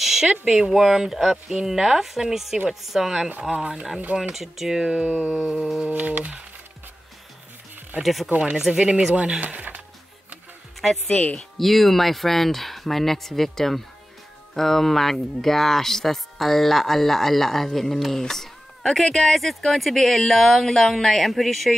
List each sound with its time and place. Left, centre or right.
0.0 s a sound: centre
0.3 s speech: centre
4.8 s a sound: right
5.3 s speech: centre
5.9 s speech: right
8.0 s speech: centre
9.1 s speech: right
11.1 s speech: left
11.3 s speech: centre